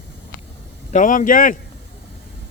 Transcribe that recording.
Tamam gel.